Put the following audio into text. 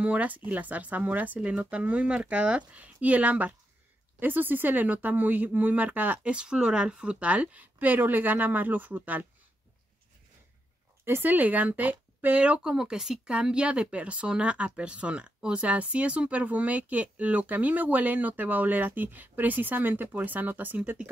Moras y las zarzamoras se le notan muy marcadas y el ámbar. Eso sí se le nota muy, muy marcada. Es floral frutal, pero le gana más lo frutal. Es elegante, pero como que sí cambia de persona a persona. O sea, sí es un perfume que lo que a mí me huele no te va a oler a ti, precisamente por esa nota sintética.